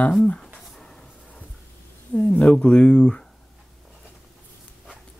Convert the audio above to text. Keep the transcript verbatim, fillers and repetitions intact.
No glue.